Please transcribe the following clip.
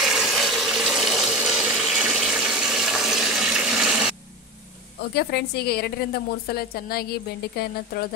Okay friends, ಈಗ 2ರಿಂದ 3 ಸಲ ಚೆನ್ನಾಗಿ ಬೆಂಡೆಕಾಯಿಯನ್ನು ತೊಳೆದು.